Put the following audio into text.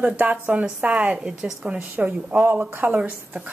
The dots on the side, it's just going to show you all the colors, the